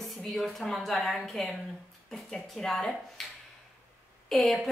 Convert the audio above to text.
Questi video oltre a mangiare anche per chiacchierare. E